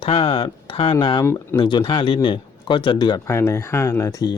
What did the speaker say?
ถ้าน้ำ 1.5 ลิตรเนี่ยก็จะเดือดภายใน 5 นาที